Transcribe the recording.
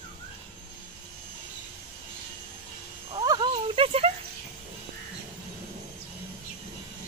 ও উঠেছে।